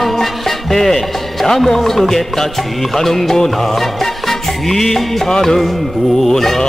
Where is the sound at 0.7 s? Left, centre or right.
Centre.